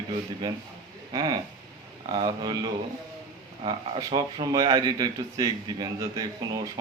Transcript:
Video দিবেন। হ্যাঁ, আর হলো সব সময় আইডিটা একটু চেক দিবেন যাতে কোনো।